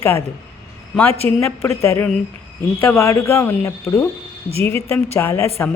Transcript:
కాదు. మా చిన్నప్పుడు తరుణ్ ఇంతవాడుగా ఉన్నప్పుడు జీవితం చాలా.